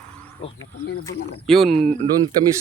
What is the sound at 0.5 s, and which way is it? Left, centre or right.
Speech, left.